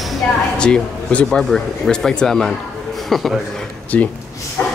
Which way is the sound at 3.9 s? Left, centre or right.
Left.